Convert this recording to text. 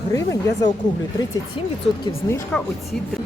Гривень, я заокруглюю, 37% знижка оці три.